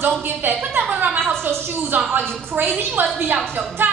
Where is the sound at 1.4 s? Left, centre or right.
Right.